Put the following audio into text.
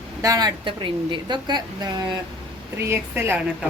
ഇതാണ് അടുത്ത പ്രിന്റ്. ഇതൊക്കെ 3XL ആണ് കേട്ടോ.